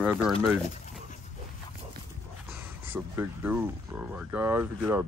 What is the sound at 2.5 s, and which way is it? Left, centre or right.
Speech, centre.